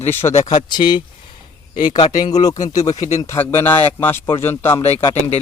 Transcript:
দৃশ্য দেখাচ্ছি। এই কাটিংগুলো কিন্তু বেশি দিন থাকবে না, এক মাস পর্যন্ত আমরা এই কাটিং।